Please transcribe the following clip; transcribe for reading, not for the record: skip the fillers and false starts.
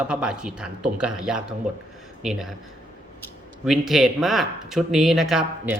พระบาทขีดฐานตุ่มก็หายากทั้งหมดนี่นะฮะ วินเทจมากชุดนี้นะครับเนี่ย